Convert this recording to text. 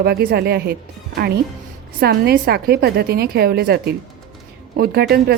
सहभागी झाले आहेत आणि सामने साखळी पद्धतीने खेळवले जातील. उद्घाटन.